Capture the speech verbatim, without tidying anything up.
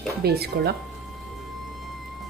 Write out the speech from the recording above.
ಬೇಯಿಸ್ಕೊಳ್ಳೋ.